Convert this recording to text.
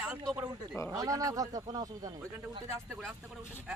আলতো করে উল্টে দে। না না না, থাক থাক, কোনো অসুবিধা নেই। ওইখানটা উল্টে দে, আস্তে করে আস্তে করে উল্টে দে।